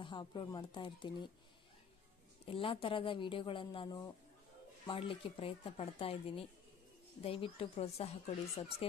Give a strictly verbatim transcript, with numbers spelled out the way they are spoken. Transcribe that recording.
Upload ಮಾಡ್ತಾ ಇರ್ತೀನಿ. ಎಲ್ಲ ಥರದ ವೀಡಿಯೋಗಳನ್ನು ನಾನು ಮಾಡಲಿಕ್ಕೆ ಪ್ರಯತ್ನ ಪಡ್ತಾ ಇದ್ದೀನಿ. ದಯವಿಟ್ಟು ಪ್ರೋತ್ಸಾಹ ಕೊಡಿ, ಸಬ್ಸ್ಕ್ರೈಬ್.